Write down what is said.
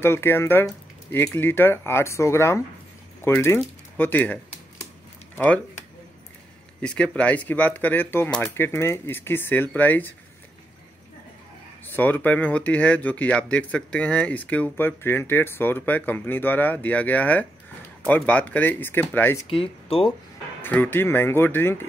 बोतल के अंदर 1 litre 800 gram cold drink होती है। और इसके प्राइस की बात करें तो मार्केट में इसकी सेल प्राइस 100 रुपये में होती है, जो कि आप देख सकते हैं। इसके ऊपर प्रिंट रेट 100 रुपये कंपनी द्वारा दिया गया है। और बात करें इसके प्राइस की तो Frooti mango drink.